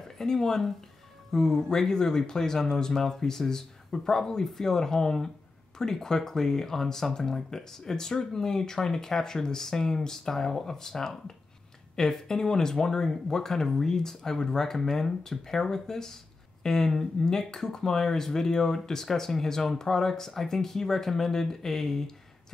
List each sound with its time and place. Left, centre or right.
0.2 s speech: centre